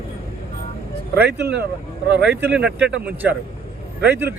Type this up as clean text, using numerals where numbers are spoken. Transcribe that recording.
రైతుల్ని నట్టేట ముంచారు. రైతులు.